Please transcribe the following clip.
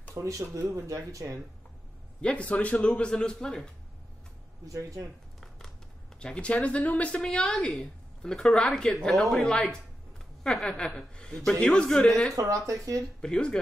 Tony Shalhoub and Jackie Chan. Yeah, because Tony Shalhoub is the new Splinter. Who's Jackie Chan? Jackie Chan is the new Mr. Miyagi from the Karate Kid that nobody liked. But he was good in it. Karate Kid? But he was good.